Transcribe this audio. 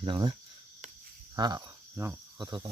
พี่น้องเอ้ย อ้าวเนาะขอโทษ